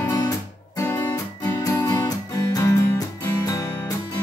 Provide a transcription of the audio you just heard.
(no speech)